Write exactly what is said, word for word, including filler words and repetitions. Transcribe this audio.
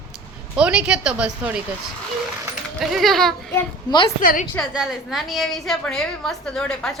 બહુ નહીં ખેંચતો, બસ થોડીક જ. મસ્ત રિક્ષા ચાલે છે, નાની એવી છે પણ એવી મસ્ત દોડે પાછળ.